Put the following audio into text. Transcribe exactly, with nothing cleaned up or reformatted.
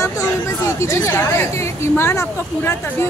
तो हमें बस एक ही चीज़ कहते हैं कि ईमान आपका पूरा तभी।